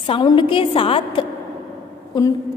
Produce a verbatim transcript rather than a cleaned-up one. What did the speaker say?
Sound के साथ उन।